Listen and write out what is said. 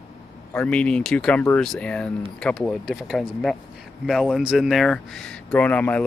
Armenian cucumbers and a couple of different kinds of melons in there growing on my